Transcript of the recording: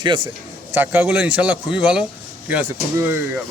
ঠিক আছে। চাক্কাগুলো ইনশাল্লাহ খুবই ভালো, ঠিক আছে, খুবই।